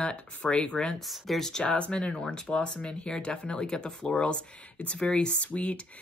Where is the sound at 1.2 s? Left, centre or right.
Centre.